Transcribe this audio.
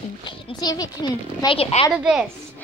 And see if it can make it out of this.